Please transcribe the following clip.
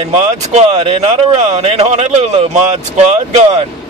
Mod Squad, and not around in Honolulu. Mod Squad gone.